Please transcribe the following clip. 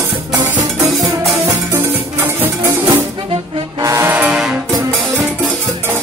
(no speech)